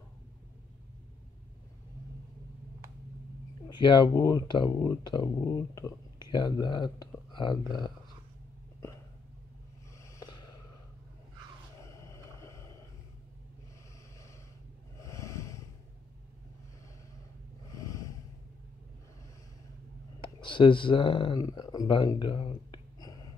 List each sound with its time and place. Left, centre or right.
3.6 s speech: centre
10.0 s snort: centre
11.8 s vehicle: centre
15.0 s snort: centre
17.7 s snort: centre
20.2 s speech: centre